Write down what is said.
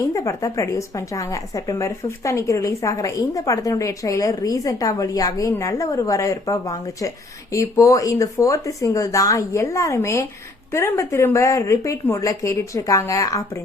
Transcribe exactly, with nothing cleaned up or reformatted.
இந்த படத்தை ப்ரொடியூஸ் பண்றாங்க. செப்டம்பர் ஃபிஃப்த் அன்னைக்கு ரிலீஸ் ஆகிற இந்த படத்தினுடைய ட்ரெய்லர் ரீசெண்டா வெளியாகி நல்ல ஒரு வரவேற்பை வாங்குச்சு. இப்போ இந்த ஃபோர்த் சிங்கிள் தான் எல்லாருமே திரும்ப திரும்ப ரிப்பீட் மோட்ல கேட்டுட்டு இருக்காங்க அப்படின்னு.